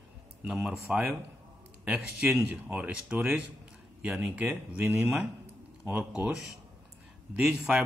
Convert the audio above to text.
Number 5, exchange और storage यानी कि विनिमय और कोष। These five.